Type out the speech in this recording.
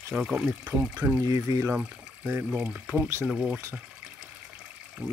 So I've got my pump and UV lamp, my pumps in the water.